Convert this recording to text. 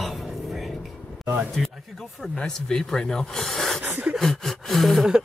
God, dude, I could go for a nice vape right now.